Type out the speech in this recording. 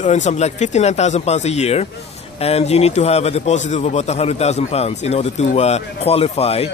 Earn something like £59,000 a year, and you need to have a deposit of about £100,000 in order to qualify.